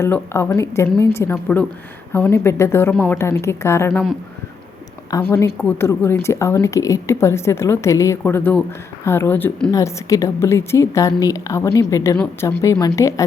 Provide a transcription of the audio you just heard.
అవని జన్మించినప్పుడు అవని బిడ్డ దూరం అవటానికి కారణం అవని కూతురు గురించి అవనికి ఎట్టి పరిస్థితుల్లో తెలియకూడదు. ఆ రోజు నర్సుకి డబ్బులు ఇచ్చి దాన్ని అవని బిడ్డను చంపేయమంటే.